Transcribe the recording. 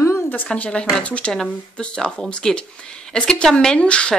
Das kann ich ja gleich mal dazu stellen, dann wisst ihr auch, worum es geht. Es gibt ja Menschen,